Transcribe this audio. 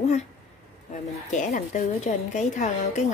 Ha. Rồi mình chẻ làm tư ở trên cái thân cái.